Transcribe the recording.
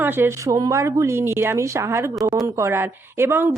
মাসের সোমবারগুলি নিরামিষ আহার গ্রহণ করার এবং।